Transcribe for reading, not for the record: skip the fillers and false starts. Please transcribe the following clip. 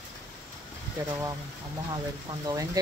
Pero vamos a ver. Cuando venga.